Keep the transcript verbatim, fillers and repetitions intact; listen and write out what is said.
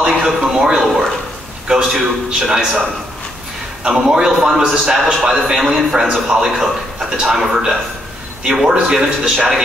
Holly Cook Memorial Award goes to Shania Sutton. A memorial fund was established by the family and friends of Holly Cook at the time of her death. The award is given to the Chateaugay.